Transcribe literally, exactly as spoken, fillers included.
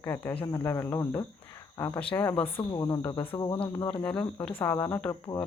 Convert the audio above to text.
അത്യാവശ്യം നല്ല വെള്ളമുണ്ട്. പക്ഷേ ബസ് പോകുന്നുണ്ട്. ബസ് പോകുന്നുണ്ടെന്ന് പറഞ്ഞാലും ഒരു സാധാരണ ട്രിപ്പ്.